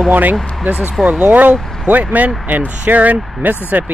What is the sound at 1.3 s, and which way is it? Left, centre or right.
Speech, right.